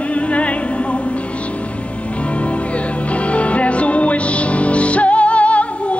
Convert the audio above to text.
Name on it. There's a wish.